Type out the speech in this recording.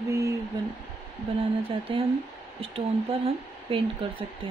भी बनाना चाहते हैं हम स्टोन पर हम पेंट कर सकते हैं।